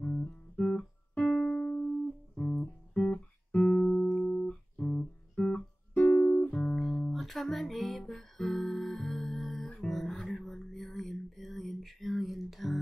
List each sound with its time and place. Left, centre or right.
0.6 s music: centre
2.3 s music: left
4.2 s guitar: centre
6.6 s music: centre